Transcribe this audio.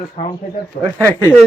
খাউন খাইতে।